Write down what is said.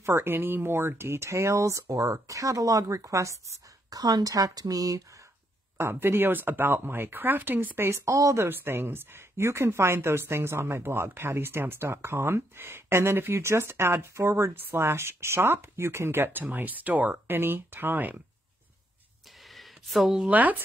For any more details or catalog requests, contact me, videos about my crafting space, all those things. You can find those things on my blog, pattystamps.com. And then if you just add /shop, you can get to my store anytime. So let's